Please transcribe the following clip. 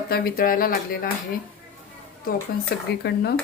आता वितळायला लागलेला आहे, तो आपण सगळीकडनं.